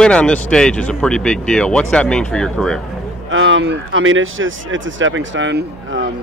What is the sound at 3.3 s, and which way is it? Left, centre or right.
Speech, right.